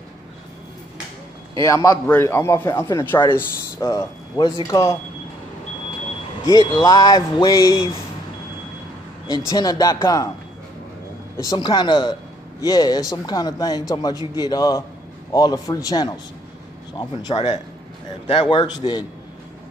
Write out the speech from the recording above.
Yeah, I'm about ready. I'm finna try this. What is it called? GetLiveWaveAntenna.com. It's some kind of, yeah, it's some kind of thing talking about you get all the free channels. So I'm finna try that. If that works, then.